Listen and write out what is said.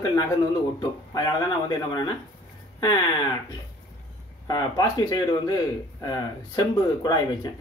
நகர்ந்து வந்து ஒட்டும். அதனால தான் நான் வந்து என்ன பண்ணேன்னா பாசிட்டிவ் சைடு வந்து செம்பு குழாய் வச்சேன்.